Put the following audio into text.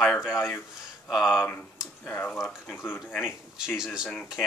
Higher value. Well, it could include any cheeses and canned.